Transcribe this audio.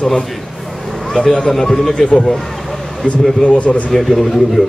Soxnaam fii, ndax yaakaar naa ba ñu nekkee foofa, bis bu ne dina woo soxna si ñeenti yoon wala juróomi yoon.